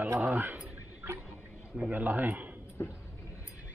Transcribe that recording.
Galah. Ni galah ni.